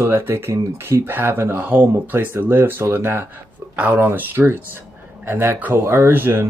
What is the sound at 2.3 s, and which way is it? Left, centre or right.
Speech, right.